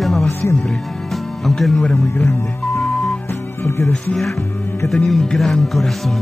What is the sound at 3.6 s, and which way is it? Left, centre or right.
Music, left.